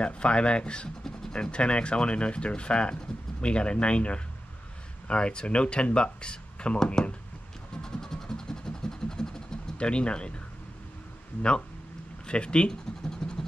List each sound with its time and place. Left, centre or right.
0.0 s speech: left
7.8 s vehicle: centre
9.8 s speech: left
12.3 s speech: left
13.1 s vehicle: centre